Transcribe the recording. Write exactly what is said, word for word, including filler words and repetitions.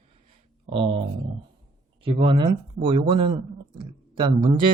어, G번은 뭐 요거는 일단 문제.